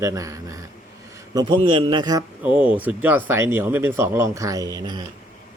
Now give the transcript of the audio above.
ารณานะฮะ หลวงพ่อเงินนะครับ โอ้สุดยอดสายเหนียวไม่เป็นสองรองใครนะฮะ